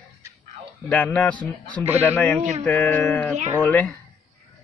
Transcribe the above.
Sumber dana yang kita peroleh.